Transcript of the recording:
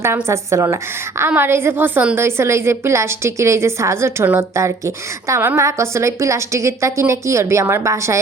দাম চাচ্ছিল না। আমার এই যে পছন্দ হয়েছিল এই যে প্লাস্টিকের এই যে সাজ ওঠানোর আর কি। তা আমার মা কছিল এই প্লাস্টিকেরটা কিনে কি করবি, আমার বাসায়।